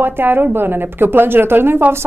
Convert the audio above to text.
até a área urbana, né? Porque o plano diretor não envolve só